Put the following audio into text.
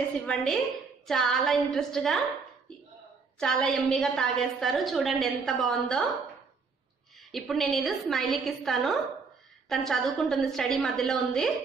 ఇవ్వండి, చాలా ఇంట్రెస్ట్గా చాలా యమ్మీగా తాగేస్తారు. చూడండి ఎంత బాగుందో. ఇప్పుడు నేను ఇది స్మైలీకి ఇస్తాను. తను చదువుకుంటుంది, స్టడీ మధ్యలో ఉంది.